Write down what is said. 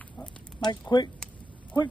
Make quick